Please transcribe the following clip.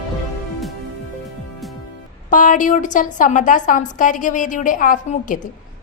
പാടിയോട്ടുചാൽ സമതാ സാംസ്കാരിക വേദിയുടെ ആഭിമുഖ്യത്തിൽ.